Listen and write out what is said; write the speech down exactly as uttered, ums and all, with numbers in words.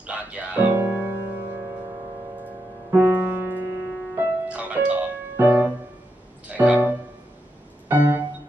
ลากยาว เท่ากันต่อ ใช่ครับ